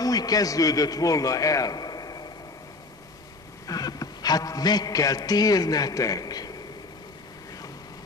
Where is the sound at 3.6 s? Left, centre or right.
Left.